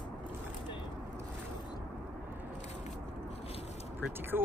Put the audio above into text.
Pretty cool.